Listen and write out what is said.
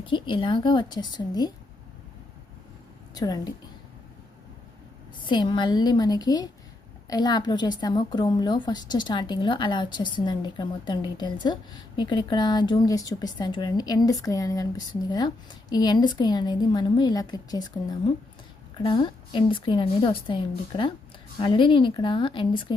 ఇలాగా వచ్చేస్తుంది చూడండి. సేమ్ మళ్ళీ మనకి ఎలా అప్లోడ్ చేస్తామో క్రోమ్లో ఫస్ట్ స్టార్టింగ్లో అలా వచ్చేస్తుందండి. ఇక్కడ మొత్తం డీటెయిల్స్ ఇక్కడ జూమ్ చేసి చూపిస్తాను చూడండి. ఎండ్ స్క్రీన్ అని కనిపిస్తుంది కదా, ఈ ఎండ్ స్క్రీన్ అనేది మనము ఇలా క్లిక్ చేసుకుందాము. ఇక్కడ ఎండ్ స్క్రీన్ అనేది వస్తాయండి. ఇక్కడ ఆల్రెడీ నేను ఇక్కడ ఎండ్ స్క్రీన్.